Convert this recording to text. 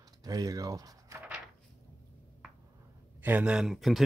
There you go. And then continue.